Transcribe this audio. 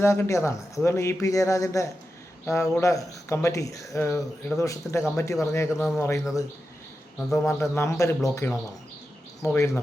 മനസ്സിലാക്കേണ്ടത് അതാണ്. അതുപോലെ EP ജയരാജന്റെ കൂടെ കമ്മിറ്റി, ഇടതുപക്ഷത്തിന്റെ കമ്മിറ്റി പറഞ്ഞേക്കുന്നതെന്ന് പറയുന്നത് നന്ദകുമാറിന്റെ നമ്പർ ബ്ലോക്ക് ചെയ്യണമെന്നാണ്, മൊബൈൽ നമ്പർ.